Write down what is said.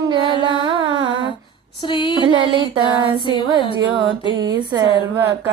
Sri Lalitha Shivajyothi Sarva.